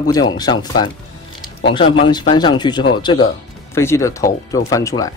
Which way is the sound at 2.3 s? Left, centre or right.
Centre.